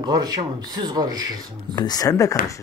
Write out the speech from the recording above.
Karışamam. Siz karışırsınız. Sen de karışırsın.